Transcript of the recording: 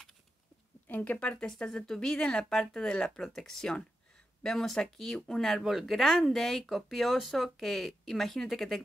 ¿En qué parte estás de tu vida? En la parte de la protección. Vemos aquí un árbol grande y copioso que imagínate que te